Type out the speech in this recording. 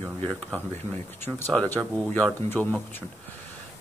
Bir reklam vermek için. Sadece bu yardımcı olmak için.